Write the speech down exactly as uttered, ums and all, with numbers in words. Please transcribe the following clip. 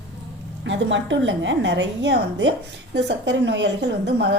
அது மட்டும் இல்லைங்க, நிறைய வந்து இந்த சர்க்கரை நோயாளிகள் வந்து ம.